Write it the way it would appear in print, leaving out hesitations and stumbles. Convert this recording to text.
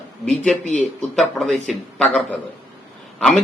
ബിജെപിയെ ഉത്തർപ്രദേശിൽ തകർത്തത്.